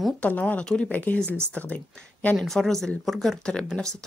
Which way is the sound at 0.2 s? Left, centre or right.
Left.